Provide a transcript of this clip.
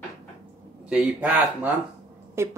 Say you pass, Mom.